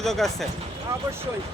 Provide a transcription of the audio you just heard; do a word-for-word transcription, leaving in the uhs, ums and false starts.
সুযোগ আছে। অবশ্যই।